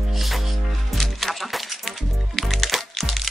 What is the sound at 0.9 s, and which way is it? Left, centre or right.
Music, centre.